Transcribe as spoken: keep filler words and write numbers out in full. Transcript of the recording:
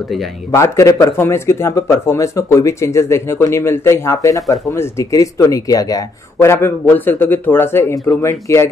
होते जाएंगे। बात करें परफॉर्मेंस की तो यहाँ पे परफॉर्मेंस में कोई भी चेंजेस देखने को नहीं मिलते। यहाँ पे ना परफॉर्मेंस डिक्रीज तो नहीं किया गया है और यहाँ पे मैं बोल सकता हूँ कि थोड़ा सा इंप्रूवमेंट किया गया।